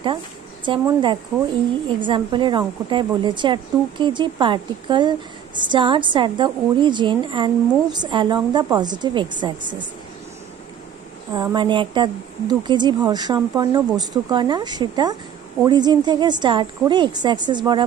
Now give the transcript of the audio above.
যেমন দেখো, এই এক্সাম্পলের অঙ্কটায় বলেছে, a 2 kg particle starts at the origin and moves along the positive x axis. মানে একটা 2 কেজি ভরসম্পন্ন বস্তুকণা, সেটা অরিজিন থেকে স্টার্ট করে এক্স অ্যাক্সিস বরাবর।